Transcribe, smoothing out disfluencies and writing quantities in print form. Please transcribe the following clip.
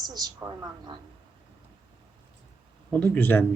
Hiç koymam yani. O da güzelmiş.